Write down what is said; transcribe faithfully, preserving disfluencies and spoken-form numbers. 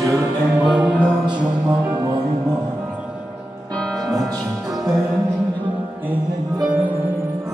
Chờ em bao lâu trong mong mỏi mòn mà chẳng thấy em.